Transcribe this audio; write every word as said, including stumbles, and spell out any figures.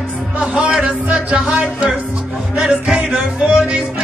The heart has such a high thirst. Let us cater for these.